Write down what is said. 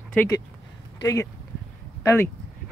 Take it. Take it. Ellie.